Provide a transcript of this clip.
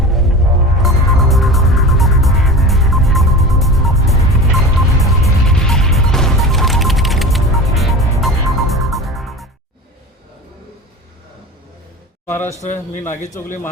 Maharashtra, मी Nagesh Chougale.